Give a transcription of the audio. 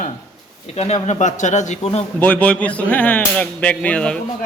এখানে আপনার বাচ্চারা যে কোনো বই পুস্তক, হ্যাঁ হ্যাঁ, ব্যাগ নিয়ে যাবে।